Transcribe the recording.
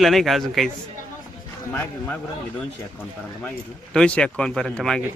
नाही का अजून काहीच? मागू राहिले, 251 पर्यंत मागितलं. 251 पर्यंत मागितलं.